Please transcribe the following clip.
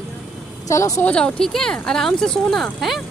चलो सो जाओ, ठीक है, आराम से सोना है।